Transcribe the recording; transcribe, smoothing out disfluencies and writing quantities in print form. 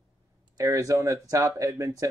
Arizona at the top, Edmonton.